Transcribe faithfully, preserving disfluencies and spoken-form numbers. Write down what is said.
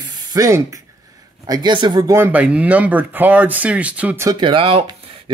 Think, I guess if we're going by numbered cards, Series two took it out.